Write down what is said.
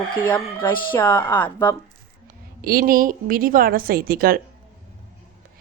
முக்கியம், ரஷ்யா ஆர்வம். இனி விரிவான செய்திகள்.